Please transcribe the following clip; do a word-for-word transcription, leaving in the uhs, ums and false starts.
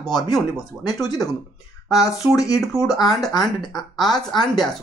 Verb ହିଁ only ବସିବ। Next ହେଉଛି ଦେଖନ୍ତୁ, should eat fruit and and as and dash.